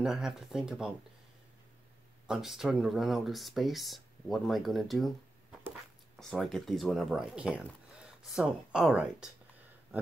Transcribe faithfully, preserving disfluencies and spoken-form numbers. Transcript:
Not have to think about, I'm starting to run out of space. What am I gonna do? So I get these whenever I can. So, all right.